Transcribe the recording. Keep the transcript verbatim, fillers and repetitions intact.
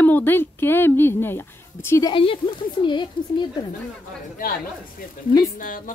موديل كاملين هنايا ابتداء ياك من خمسمية، ياك خمسمية درهم. من.